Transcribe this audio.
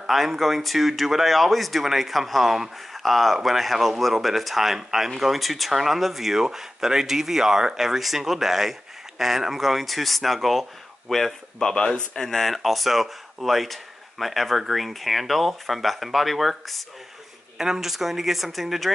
I'm going to do what I always do when I come home, when I have a little bit of time. I'm going to turn on The View that I DVR every single day, and I'm going to snuggle with Bubbas and then also light my evergreen candle from Bath & Body Works. And I'm just going to get something to drink.